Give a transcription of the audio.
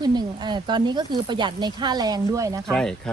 คือหนึ่งตอนนี้ก็คือประหยัดในค่าแรงด้วยนะคะ ใช่ครับ